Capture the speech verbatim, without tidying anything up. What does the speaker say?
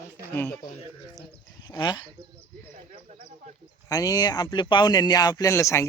हम्म. आ? आणि आपल्या पाहुण्यांनी आपल्याला सांगितलं.